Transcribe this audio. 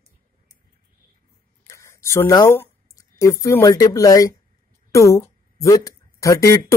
So now if we multiply 2 with 32,